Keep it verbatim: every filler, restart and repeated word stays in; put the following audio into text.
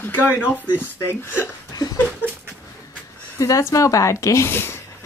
Going off this thing. Did that smell bad, Gee?